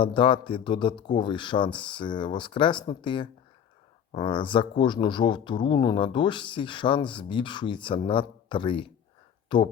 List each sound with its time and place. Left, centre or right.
0.0 s speech: left